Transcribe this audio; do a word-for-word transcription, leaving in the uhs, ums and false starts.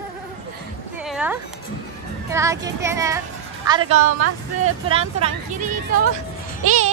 Sí, ¿no? Aquí tiene algo más plan tranquilito. Y